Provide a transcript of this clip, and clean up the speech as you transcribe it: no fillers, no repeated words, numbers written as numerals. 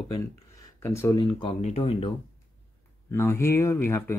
Open Konsole incognito window. Now here we have to